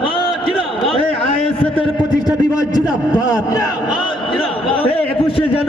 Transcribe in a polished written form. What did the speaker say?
এই আইএসএফ এর প্রতিষ্ঠা দিবস জিন্দাবাদ। এই 21শে জানুয়ারি।